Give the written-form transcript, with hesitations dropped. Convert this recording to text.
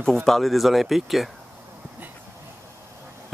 Pour vous parler des Olympiques.